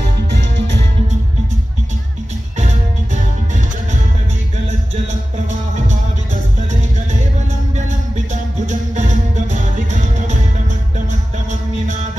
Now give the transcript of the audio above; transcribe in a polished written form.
जलप्रवाह पावितस्थले गलेवलम्ब्य लम्बितां भुजङ्गतुङ्गमालिकां.